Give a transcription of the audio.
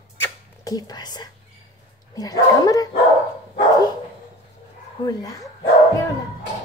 ¿Qué pasa? Mira la cámara. ¿Qué? Hola. Hola.